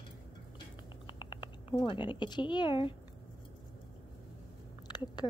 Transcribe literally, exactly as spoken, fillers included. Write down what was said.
Oh, I got an itchy ear. Good girl.